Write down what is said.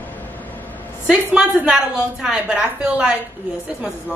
6 months is not a long time, but I feel like, yeah, 6 months is long.